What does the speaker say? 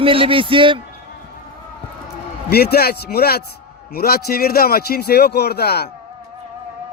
İzmirli bir isim. Bir taç Murat. Murat çevirdi ama kimse yok orada.